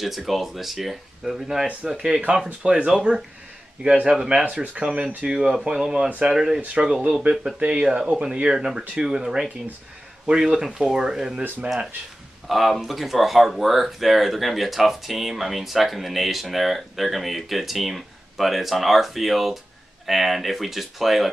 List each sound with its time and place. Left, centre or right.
0.0 s speech: centre
3.1 s speech: right
4.1 s speech: centre
11.6 s speech: right
12.4 s speech: centre